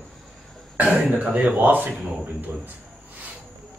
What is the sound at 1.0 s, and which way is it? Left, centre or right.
Speech, right.